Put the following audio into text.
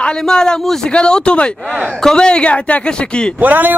Calimahada muusikada u tumay kobeyga xitaa ka shakiyey. War aniga.